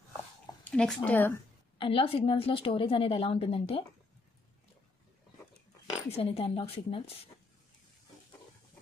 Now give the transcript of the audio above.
Next analogue సిగ్నల్స్లో storage అనేది ఎలా ఉంటుందంటే, this one is analog signals.